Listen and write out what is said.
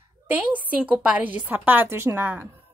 Tem 5 pares de sapatos na.